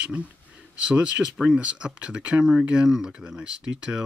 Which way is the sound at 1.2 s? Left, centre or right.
Centre.